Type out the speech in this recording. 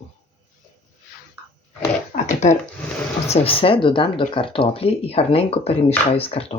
А тепер оце все додам до картоплі і гарненько перемішаю з картоплею.